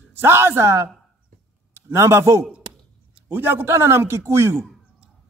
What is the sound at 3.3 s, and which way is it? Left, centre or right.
A man's voice, right.